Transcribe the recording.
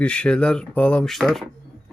Bir şeyler bağlamışlar.